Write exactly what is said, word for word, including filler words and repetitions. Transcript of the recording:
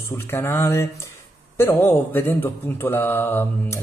Sul canale, però vedendo appunto la,